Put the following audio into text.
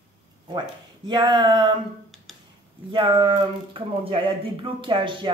Ouais. Il y a, comment dire, il y a des blocages,